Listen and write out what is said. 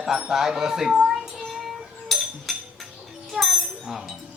ปากซ้ายเบอร์10